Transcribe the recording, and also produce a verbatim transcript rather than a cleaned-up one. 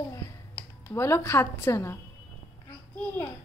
বলো খাচ্ছে না।